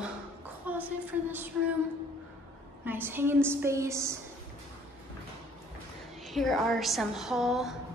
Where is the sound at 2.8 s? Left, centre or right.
Centre.